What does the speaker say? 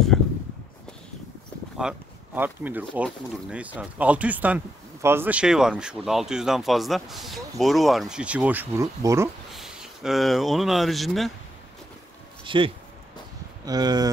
Art midir, ork mudur neyse artık. 600 tane fazla şey varmış burada. 600'den fazla boru varmış. İçi boş boru. Onun haricinde şey.